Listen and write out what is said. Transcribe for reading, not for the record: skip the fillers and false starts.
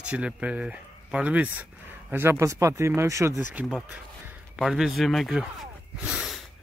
Pe parbriz. Așa pe spate e mai ușor de schimbat. Parbrizul e mai greu.